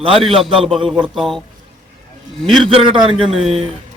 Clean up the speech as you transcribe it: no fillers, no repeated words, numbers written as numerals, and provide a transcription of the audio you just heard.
లారీల అద్దాలు పగల కొడతాం, మీరు తిరగటానికి.